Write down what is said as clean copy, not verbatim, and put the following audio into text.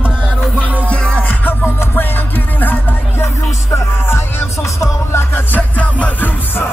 I don't wanna, yeah. I run around getting high like I used to. I am so stoned like I checked out Medusa.